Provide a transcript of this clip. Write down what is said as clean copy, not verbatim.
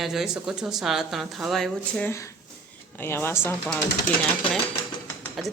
જોઈ શકો છો, 3:30 થવા આવ્યું છે. અહીંયા વાસણ પણ ઉટકીને આપણે આજે.